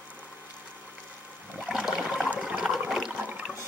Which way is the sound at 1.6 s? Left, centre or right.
Centre.